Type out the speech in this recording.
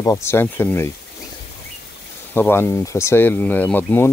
97%. طبعا فسائل مضمونة.